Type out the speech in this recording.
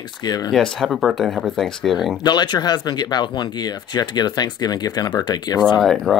Thanksgiving. Yes, happy birthday and happy Thanksgiving. Don't let your husband get by with one gift. You have to get a Thanksgiving gift and a birthday gift. Right.